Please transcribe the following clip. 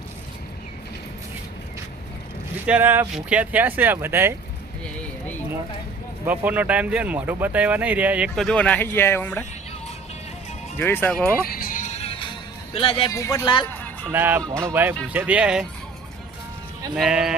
બિચારા ભૂખ્યા થયા છે આ બધાય. બપોરનો ટાઈમ થયો ને મોઢું બતાવ્યા નહીં રહ્યા. એક તો જુઓ નાહી ગયા હમણાં, જોઈ શકો. પેલા જાય પોપટલાલ. અને આ ભણુભાઈ ભૂખ્યા થયા છે અને.